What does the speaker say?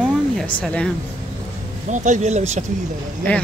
يا سلام. ما طيب الا بالشتويه. إيه.